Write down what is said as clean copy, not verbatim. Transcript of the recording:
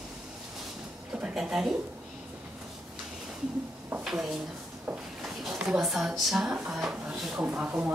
¿Tupac Katari? Bueno. Tú vas allá a acomodar.